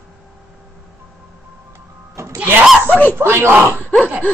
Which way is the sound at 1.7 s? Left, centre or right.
Right.